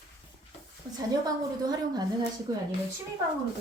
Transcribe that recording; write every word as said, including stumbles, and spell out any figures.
자녀방으로도 활용 가능하시고요. 아니면 취미방으로도.